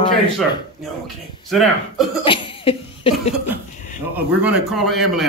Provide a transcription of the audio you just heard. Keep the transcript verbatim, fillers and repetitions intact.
Okay, sir. No, okay. Sit down. Uh, we're going to call an ambulance.